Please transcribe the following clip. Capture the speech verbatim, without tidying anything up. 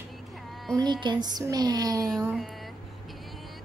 Only can smell.